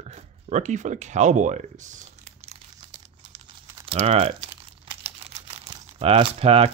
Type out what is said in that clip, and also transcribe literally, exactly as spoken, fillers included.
Rookie for the Cowboys. All right. Last pack.